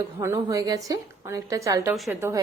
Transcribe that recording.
ঘন হয়ে গেছে, অনেকটা চালটাও সেদ্ধ হয়ে।